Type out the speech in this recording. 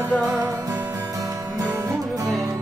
دا نور۔